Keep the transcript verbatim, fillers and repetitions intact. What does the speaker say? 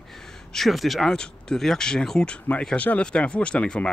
Schurft is uit, de reacties zijn goed, maar ik ga zelf daar een voorstelling van maken.